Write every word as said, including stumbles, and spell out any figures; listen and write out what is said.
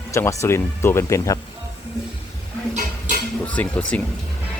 จังหวัดสุรินทร์ตัวเป็นๆครับ ตัวซิ่งตัวซิ่ง